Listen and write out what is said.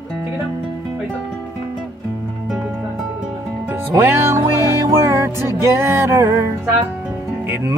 Sige na. Ay, ito. 'Cause when we were together, Sa? It